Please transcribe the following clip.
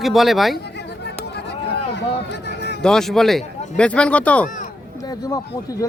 কি বলে ভাই? 10 বলে। বেচবেন কত? 25।